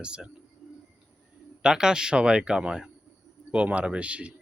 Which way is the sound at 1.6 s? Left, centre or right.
Centre.